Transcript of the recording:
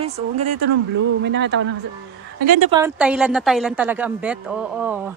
So, ang ganda ito ng blue. May nakita ko na kasi. Ang ganda pa ang Thailand na Thailand talaga ang bet. Oo.